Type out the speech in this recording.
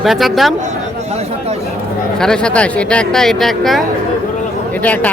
বেচার দাম 27.5। এটা একটা, এটা একটা, এটা একটা।